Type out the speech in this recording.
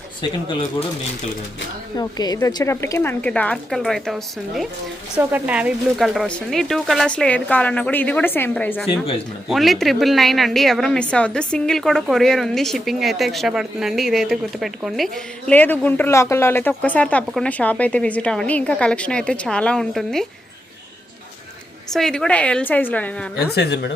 Second colour కూడా main colour అండి. Okay, ఇది వచ్చేటప్పటికి మనకి డార్క్ కలర్ అయితే వస్తుంది. సో ఒకటి navy blue colour వస్తుంది. ఈ టూ కలర్స్లో ఏది కావాలన్నా కూడా ఇది కూడా same price. Same price madam. Only 999 అండి. ఎవరు మిస్ అవ్వద్దు. సింగిల్ కూడా కొరియర్ ఉంది. షిప్పింగ్ అయితే ఎక్స్ట్రా పడుతుందండి. ఇదైతే గుర్తుపెట్టుకోండి. లేదు, గుంటూరు లోకల్లో అయితే ఒక్కసారి తప్పకుండా షాప్ అయితే విజిట్ అవ్వండి. ఇంకా కలెక్షన్ అయితే చాలా ఉంటుంది. సో ఇది కూడా ఎల్ సైజ్లోనేనా? L size madam.